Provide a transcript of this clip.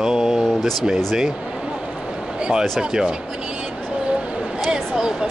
Desse mês, hein? Ó, esse aqui, ó. Achei bonito. Essa roupa.